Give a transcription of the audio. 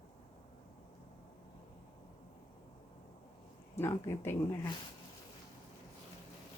น้องเต็งๆนะคะ